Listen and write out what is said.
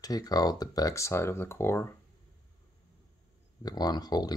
Take out the back side of the core, the one holding